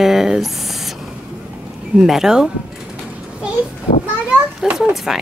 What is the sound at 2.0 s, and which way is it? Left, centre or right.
Speech, centre.